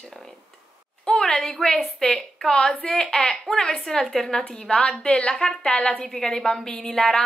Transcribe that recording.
Sinceramente. Una di queste cose è una versione alternativa della cartella tipica dei bambini, la